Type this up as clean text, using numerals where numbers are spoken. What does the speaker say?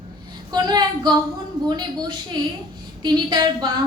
কোনো এক গহন বনে বসে তিনি তার বাম।